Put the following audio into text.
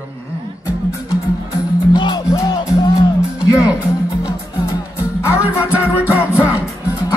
Yo, a Riverton we come from.